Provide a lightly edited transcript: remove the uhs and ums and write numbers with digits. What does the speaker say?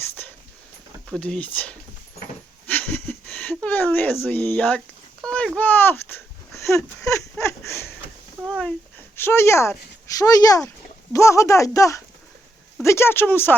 Подивіться. Вилизує як. Ой, гвалт. Ой. Що яр? Що яр? Благодать, да. В дитячому саді.